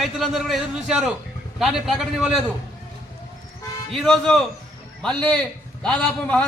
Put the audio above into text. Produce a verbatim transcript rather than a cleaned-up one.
రైతులందరూ కూడా ఎదురు చూశారు, కానీ ప్రకటన ఇవ్వలేదు. ఈరోజు మళ్ళీ దాదాపు మహా.